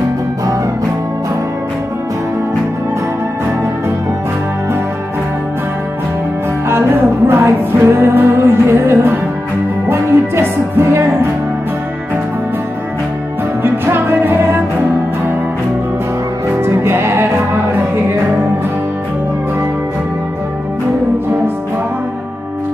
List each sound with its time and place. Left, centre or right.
7.2 s music: right
13.6 s music: right
16.6 s music: right